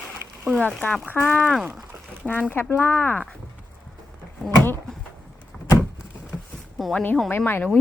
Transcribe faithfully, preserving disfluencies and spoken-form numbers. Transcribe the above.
เปลือกกาบข้าง งาน Kevlar อันนี้ โหอันนี้ของใหม่ๆเลย.